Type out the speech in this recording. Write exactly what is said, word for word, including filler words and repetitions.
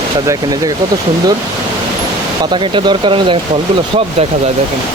তা দেখেন এই জায়গায় কত সুন্দর পাতা কেটে দেওয়ার কারণে দেখেন ফলগুলো সব দেখা যায় দেখেন।